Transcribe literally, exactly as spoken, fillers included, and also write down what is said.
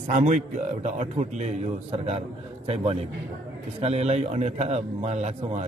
सामूहिक एउटा अठोटले यो सरकार चाहिँ बनेको हो। त्यसकारणले यसलाई अन्यथा मलाई लाग्छ उहाँ।